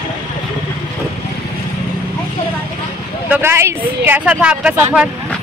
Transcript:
तो गाइस कैसा था आपका सफर?